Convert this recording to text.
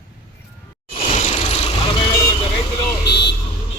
40,000 మంది రైతులు.